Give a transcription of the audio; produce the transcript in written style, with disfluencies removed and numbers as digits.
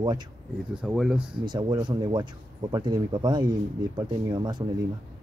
Huacho. ¿Y tus abuelos? Mis abuelos son de Huacho, por parte de mi papá, y de parte de mi mamá son de Lima.